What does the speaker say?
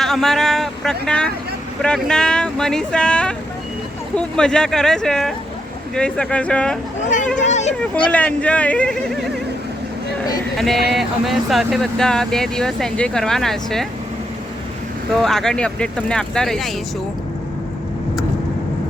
અમારા પ્રજ્ઞા, મનીષા ખૂબ મજા કરે છે, જોઈ શકો છો, ફૂલ એન્જોય. અને અમે સાથે બધા 2 દિવસ એન્જોય કરવાના છે, તો આગળની અપડેટ તમને આપતા રહીશું.